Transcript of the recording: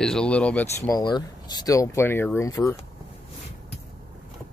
Is a little bit smaller. Still plenty of room for